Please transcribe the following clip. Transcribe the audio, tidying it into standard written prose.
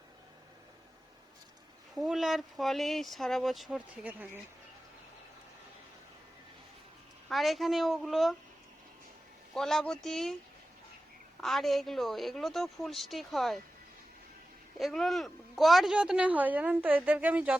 ফুল আর ফলই সারা বছর থেকে থাকে। আর এখানে ওগুলো কলাবতী, আর এগুলো তো ফুল স্টিক হয়, এগুলো গড় যত্নে হয় জানেন তো, এদেরকে আমি যত্ন।